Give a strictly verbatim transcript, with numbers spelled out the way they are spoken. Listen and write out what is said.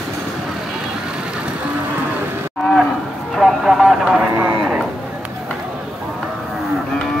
জমজমাট ভাবে চলছে।